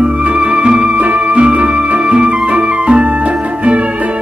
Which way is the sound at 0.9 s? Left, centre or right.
Right.